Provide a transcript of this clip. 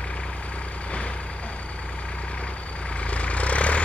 (no speech)